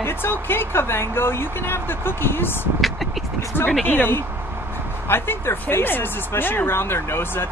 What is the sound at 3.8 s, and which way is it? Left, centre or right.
Speech, left.